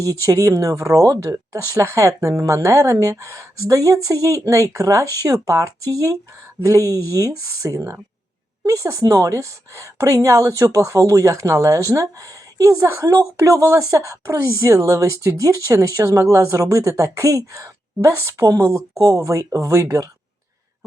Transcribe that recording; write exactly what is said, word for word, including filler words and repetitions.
Її чарівною вродою та шляхетними манерами здається їй найкращою партією для її сина. Місіс Норріс прийняла цю похвалу як належне і захлоплювалася прозірливістю дівчини, що змогла зробити такий безпомилковий вибір.